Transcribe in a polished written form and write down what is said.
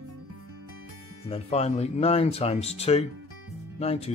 And then finally 9 times 2, 9 2